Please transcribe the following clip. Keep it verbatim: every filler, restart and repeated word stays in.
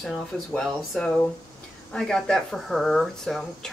Off as well. So I got that for her. So I'm